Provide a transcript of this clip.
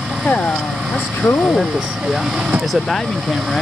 Yeah, that's cool. Olympus, yeah. It's a diving camera.